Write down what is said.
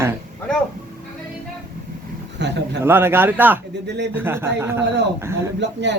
Ano? Wala, nagalit na. I-deliver na tayo yung ano, hollow block niya.